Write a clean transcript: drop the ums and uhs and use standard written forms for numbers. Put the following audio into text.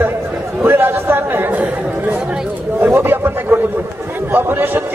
पूरे राजस्थान में है और वो भी अपन ने खोली। ऑपरेशन।